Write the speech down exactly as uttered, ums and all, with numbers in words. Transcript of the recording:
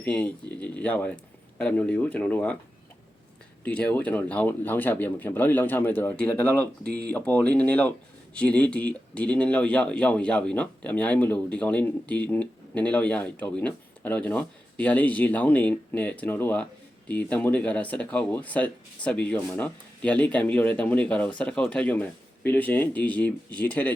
ဖြစ်ရပါတယ်အဲ့လိုမျိုးလေးကိုကျွန်တော်တို့ကဒီထဲကိုကျွန်တော်လောင်းလောင်းချပေးရမှာဖြစ်ဘယ်လောက်လောင်းချမလဲဆိုတော့ဒီဒီလောက်လောက်ဒီအပေါ်လေးနည်းနည်းလောက်ရေလေးဒီဒီလေးနည်းနည်းလောက်ရောက်ရောက်ရင်ရပြီနော်အများကြီးမလို့ဒီကောင်လေးဒီနည်းနည်းလောက်ရတော့ပြီနော်အဲ့တော့ကျွန်တော်ဒီဟာလေးရေလောင်းနေနဲ့ကျွန်တော်တို့ကဒီတန်ဖိုးလေးကတော့ဆက်တစ်ခေါက်ကိုဆက်ဆက်ပြီးရွတ်မှာနော်ဒီဟာလေးကန်ပြီးတော့တန်ဖိုးလေးကတော့ဆက်တစ်ခေါက်ထပ်ရွတ်မယ်ပြီးလို့ရှိရင်ဒီရေရေထည့်တဲ့။